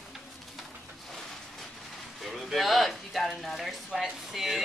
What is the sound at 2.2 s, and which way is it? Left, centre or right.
Speech, centre.